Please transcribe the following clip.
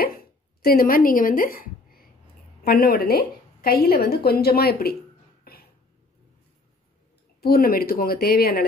So இந்த மாதிரி நீங்கள் வந்து பண்ண உடனே கையில் வந்து கொஞ்சமாக இப்படி பூர்ணம் எடுத்துக்கோங்க தேவையான.